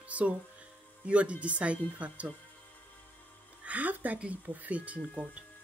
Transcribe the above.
So you're the deciding factor. Have that leap of faith in God.